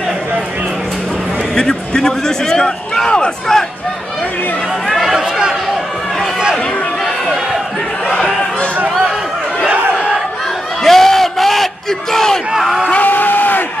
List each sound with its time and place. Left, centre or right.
1.5 s speech: centre
3.1 s speech: left
4.8 s chatter: centre
5.1 s a sound: centre
10.8 s battle cry: centre
12.9 s vehicle: left